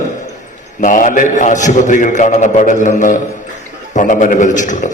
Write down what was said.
4 ആശുപത്രികൾക്കാണ് നബാർഡിൽ നിന്ന് പണം അനുവദിച്ചിട്ടുള്ളത്.